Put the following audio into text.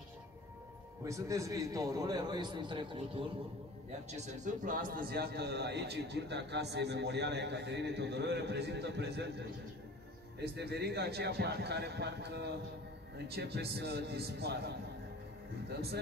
Voi sunteți viitorul, eroii sunt trecutul, iar ce se întâmplă astăzi, iată, aici, în curtea Casei Memoriale a Ecaterinei Teodoroiu, reprezintă prezentul. Este veriga aceea care parcă începe să dispară. Putem să